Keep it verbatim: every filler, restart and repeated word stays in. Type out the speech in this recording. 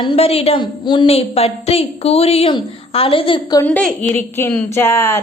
நண்பரிடம் உன்னை பற்றி கூறியும் அழுது கொண்டு இருக்கின்றார்.